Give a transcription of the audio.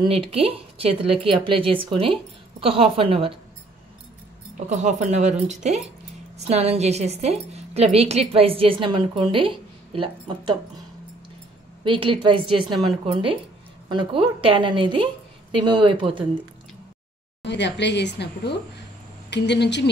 అన్నిటికీ చేతులకి అప్లై చేసుకొని ఒక half an hour ఉంచితే స్నానం చేసేస్తే, ఇట్లా వీక్లీ ట్వైస్ చేసినామనుకోండి, ఇలా మొత్తం వీక్లీ ట్వైస్ చేసినామనుకోండి, మనకు ట్యాన్ అనేది రిమూవ్ అయిపోతుంది. ఇది అప్లై చేసినప్పుడు కింది నుంచి.